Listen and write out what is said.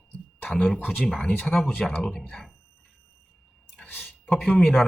단어를 굳이 많이 찾아보지 않아도 됩니다. Perfume이라는.